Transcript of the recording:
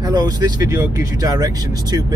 Hello, so this video gives you directions to